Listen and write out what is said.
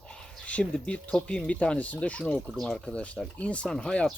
Şimdi bir topic'in bir tanesinde şunu okudum arkadaşlar. İnsan hayat.